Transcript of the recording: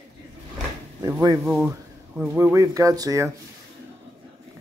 We've got you.